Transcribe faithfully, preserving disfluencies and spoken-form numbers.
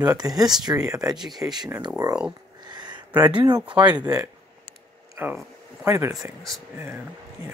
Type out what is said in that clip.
About the history of education in the world, but I do know quite a bit of quite a bit of things, and you know.